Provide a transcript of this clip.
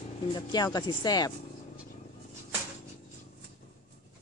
กินกับแจ่วก็สิแซ่บ